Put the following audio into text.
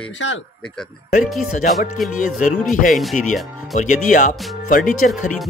दिक्कत नहीं। घर की सजावट के लिए जरूरी है इंटीरियर, और यदि आप फर्नीचर खरीदने।